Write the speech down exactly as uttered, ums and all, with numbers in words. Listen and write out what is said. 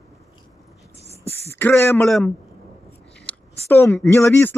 Z Kremlem, z tą nienawistną.